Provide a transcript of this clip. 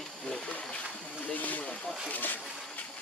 ដេញមួយ។